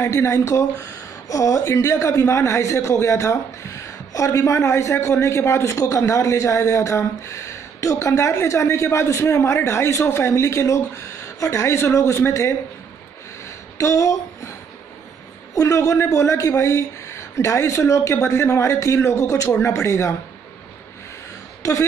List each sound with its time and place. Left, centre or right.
0.0 s a man's voice: left
13.7 s a sound: left
15.5 s a man's voice: left